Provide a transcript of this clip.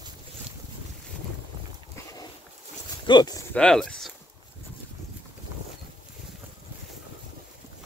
Good fellas.